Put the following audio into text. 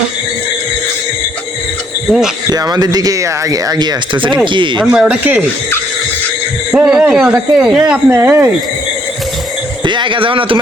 এ আমাদের দিকে আগিয়ে আসতেছে, এটা কি? হারুন ভাই, ওটা কে? কে ওটা কে? কে আপনি? এই। এ আগে যাও না তুমি।